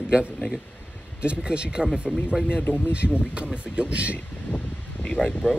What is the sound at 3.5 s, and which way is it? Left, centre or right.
Speech, right.